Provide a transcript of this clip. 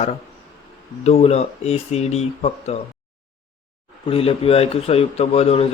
2, A, C, D फक्त. पुढील PYQ संयुक्त ब 2000.